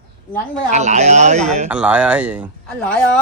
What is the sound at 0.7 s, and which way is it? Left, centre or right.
Speech, right.